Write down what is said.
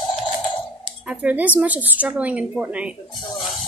After this much of struggling in Fortnite.